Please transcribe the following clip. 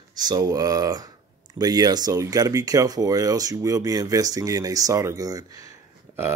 So, but yeah, so you got to be careful or else you will be investing in a solder gun.